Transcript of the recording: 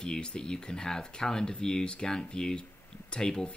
Views that you can have: calendar views, Gantt views, table